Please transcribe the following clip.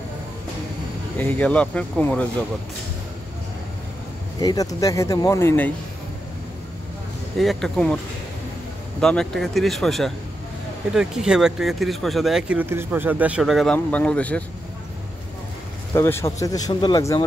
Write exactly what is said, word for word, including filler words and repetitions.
এই গেল আপনার কোমরের জগৎ। এইটা তো দেখাইতে মনই নেই। এই একটা কোমর, দাম এক টাকা তিরিশ পয়সা। এটা কি খাইব এক টাকা তিরিশ পয়সা দেয়, এক কিলো তিরিশ পয়সা, দেড়শো টাকা দাম বাংলাদেশের। তবে সবচাইতে সুন্দর লাগছে আমার।